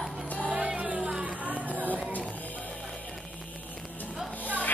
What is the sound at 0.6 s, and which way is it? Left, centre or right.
Music, right.